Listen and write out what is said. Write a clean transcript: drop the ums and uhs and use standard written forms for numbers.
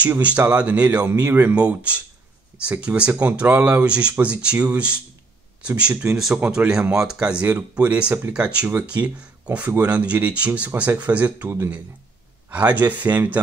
Instalado nele é o Mi Remote. Isso aqui você controla os dispositivos substituindo o seu controle remoto caseiro por esse aplicativo aqui, configurando direitinho, você consegue fazer tudo nele. Rádio FM também.